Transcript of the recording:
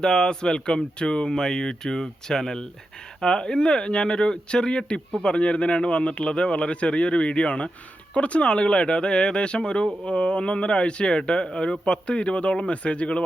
Das, welcome to my YouTube channel. ഇന്ന് ഞാനൊരു ചെറിയ ടിപ്പ് പറഞ്ഞു തരുന്നതിനാണ് വന്നിട്ടുള്ളത്. വളരെ ചെറിയൊരു വീഡിയോ ആണ്. കുറച്ച് നാളുകളായിട്ട്, അത് ഏകദേശം ഒരു ഒന്നൊന്നര ആഴ്ചയായിട്ട് ഒരു 10-20ഓളം മെസ്സേജുകൾ.